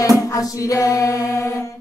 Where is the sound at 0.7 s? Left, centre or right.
Left.